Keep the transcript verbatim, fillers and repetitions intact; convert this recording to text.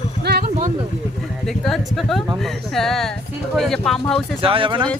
না, এখন বন্ধ। দেখতে পাচ্ছ? হ্যাঁ, এই যে পাম্প হাউসের যাওয়া যাবে না?